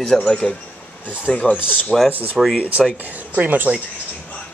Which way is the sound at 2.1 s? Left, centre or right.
Right.